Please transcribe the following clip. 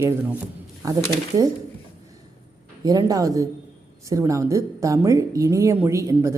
எழுதணும். அதற்கடுத்து இரண்டாவது சிறுவினா வந்து தமிழ் இனிய மொழி.